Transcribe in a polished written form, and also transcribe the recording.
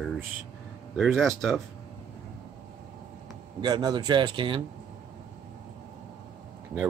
There's that stuff. We got another trash can. Can never